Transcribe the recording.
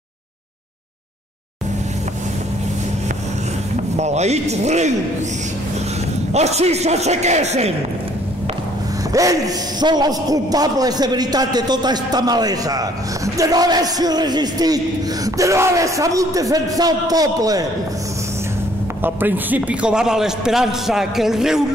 Maleïts rius! Així s'assequessen! Ells són els culpables de veritat de tota esta malesa, de no haver-se resistit, de no haver sabut defensar el poble. Al principi covava l'esperança que el riu